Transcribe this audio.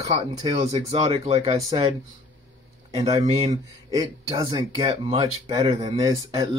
Cottontail is exotic, like I said, and I mean, it doesn't get much better than this.